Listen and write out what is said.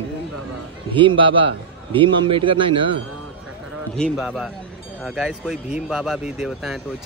भीम बाबा, भीम अम्बेडकर नहीं ना, भीम बाबा। गाइस कोई भीम बाबा भी देवता है तो।